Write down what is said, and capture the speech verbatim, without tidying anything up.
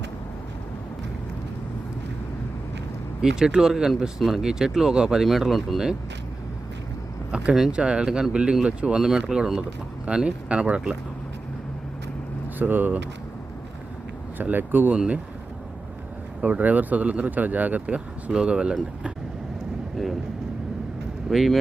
ఈ చెట్లు వరకు కనిపిస్తుంది మనకి. ఈ చెట్లు ఒక పది మీటర్లు ఉంటుంది. అక్కడి నుంచి కానీ బిల్డింగ్లు వచ్చి వంద మీటర్లు కూడా ఉండదు, కానీ కనపడట్లే. సో చాలా ఎక్కువగా ఉంది. కాబట్టి డ్రైవర్ సోదరులందరూ చాలా జాగ్రత్తగా స్లోగా వెళ్ళండి. ఇదిగోండి, వెయ్యి.